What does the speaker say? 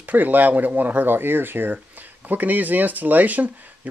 Pretty loud, we don't want to hurt our ears here. Quick and easy installation. You